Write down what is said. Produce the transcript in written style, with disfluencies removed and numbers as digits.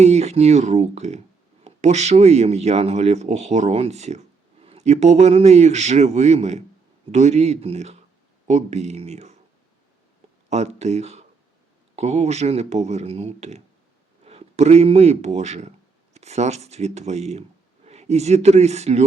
Їхні руки, пошли їм янголів-охоронців і поверни їх живими до рідних обіймів. А тих, кого вже не повернути, прийми, Боже, в царстві Твоїм і зітри сльози.